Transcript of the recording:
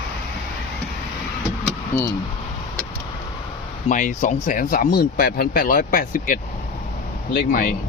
ไมล์238,881 เลขไมล์